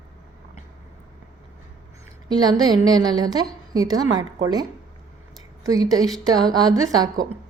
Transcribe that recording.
ಇಲ್ಲಾಂದರೆ ಎಣ್ಣೆಯಲ್ಲಿ ಆದರೆ ಈ ಥರ ಮಾಡ್ಕೊಳ್ಳಿ. ಸೊ ಈ ಇಷ್ಟ ಆದರೆ ಸಾಕು.